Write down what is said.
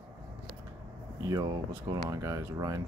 Yo, what's going on, guys? Ryan.